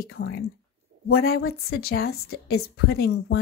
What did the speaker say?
Corn. What I would suggest is putting